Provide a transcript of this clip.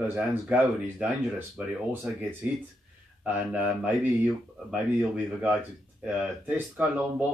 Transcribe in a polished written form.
Those hands go and he's dangerous, but he also gets hit. And maybe he'll be the guy to test Kalombo.